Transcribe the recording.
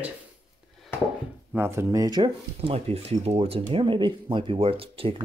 Nothing major. There might be a few boards in here, maybe. Might be worth taking.